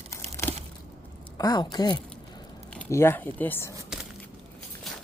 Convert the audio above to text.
Ah, okay. Yeah, it is.